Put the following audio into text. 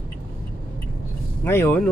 Ngayon,